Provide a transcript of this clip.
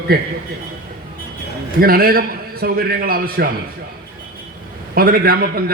ഒക്കെ ഇങ്ങനെ അനേകം സൗകര്യങ്ങൾ ആവശ്യമാണ്. അപ്പൊ അതിന് ഗ്രാമപഞ്ചായത്ത്.